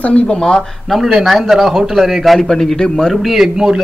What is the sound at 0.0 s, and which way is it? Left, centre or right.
Speech, left.